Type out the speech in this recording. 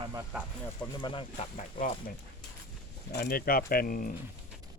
มาตัดเนี่ยผมจะมานั่งตัดใหม่อีกรอบหนึ่ง อันนี้ก็เป็น